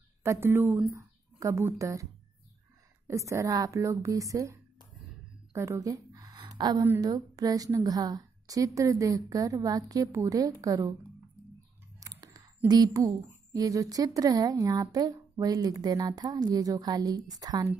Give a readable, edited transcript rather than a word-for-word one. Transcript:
पतलून, कबूतर। इस तरह आप लोग भी इसे करोगे। अब हम लोग प्रश्न घ, चित्र देखकर वाक्य पूरे करो। दीपू, ये जो चित्र है यहाँ पे वही लिख देना था, ये जो खाली स्थान।